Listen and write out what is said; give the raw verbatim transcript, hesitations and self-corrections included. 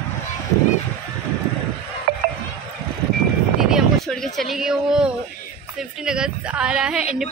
दीदी हमको छोड़ के चली गई। वो फिफ्टीन अगस्त आ रहा है।